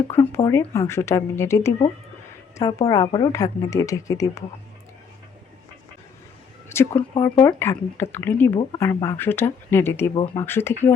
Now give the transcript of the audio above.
কিছুক্ষণ পরে মাংসটা আমি নেড়ে দিব, তারপর আবারও ঢাকনা দিয়ে ঢেকে দিব। কিছুক্ষণ পর পর ঢাকনাটা তুলে নিব আর মাংসটা নেড়ে দিব। মাংস থেকে।